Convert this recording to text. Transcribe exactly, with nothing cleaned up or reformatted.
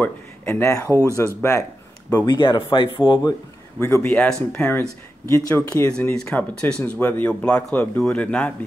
And that holds us back. But we gotta fight forward. We gonna be asking parents, get your kids in these competitions, whether your block club do it or not.